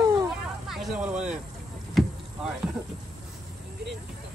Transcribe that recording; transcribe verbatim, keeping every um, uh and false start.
All right.